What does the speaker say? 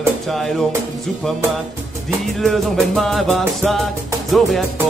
Abteilung im Supermarkt, die Lösung, wenn mal was sagt, so wertvoll.